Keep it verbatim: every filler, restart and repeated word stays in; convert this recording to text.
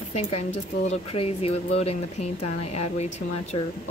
I think I'm just a little crazy with loading the paint on. I add way too much or